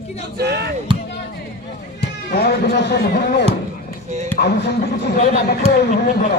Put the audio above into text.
Ball dimasan hullo. Abu sangbi kisi jai ba dakhlai hullo.